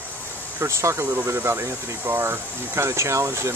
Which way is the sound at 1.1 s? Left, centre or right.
Right.